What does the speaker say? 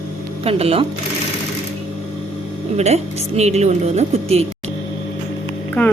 കണ്ടല്ലോ, ഇവിടെ നീഡിൽ കൊണ്ടുവന്ന് കുത്തി വയ്ക്കുക.